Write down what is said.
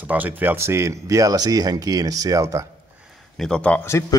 Sitten vielä siihen kiinni sieltä. Niin sit.